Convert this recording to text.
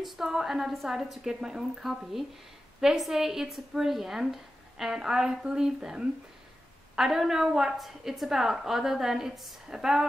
Store, and I decided to get my own copy. They say it's brilliant, and I believe them. I don't know what it's about other than it's about